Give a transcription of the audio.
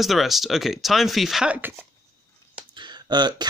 Here's the rest. Okay, Time Thief Hack.